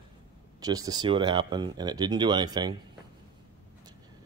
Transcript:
just to see what happened, and it didn't do anything.